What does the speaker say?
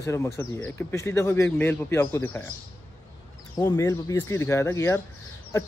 सिर्फ मकसद ये है कि पिछली दफ़ा भी एक मेल पपी आपको दिखाया, वो मेल पपी इसलिए दिखाया था कि यार।